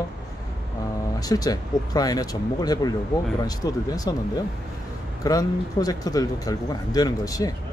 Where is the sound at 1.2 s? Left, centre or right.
Centre.